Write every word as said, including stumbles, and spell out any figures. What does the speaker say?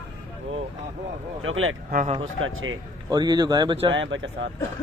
वो चॉकलेट। हाँ हाँ। उसका छः। और ये जो गाय बच्चा? गाय बच्चा सात का।